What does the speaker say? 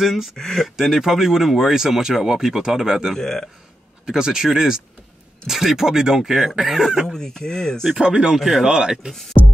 Then they probably wouldn't worry so much about what people thought about them. Yeah. Because the truth is, they probably don't care. Nobody cares. They probably don't care at all. Like.